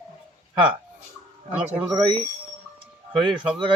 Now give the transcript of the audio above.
হ্যাঁ, আমার কোনো জায়গায় শরীর সব জায়গায়।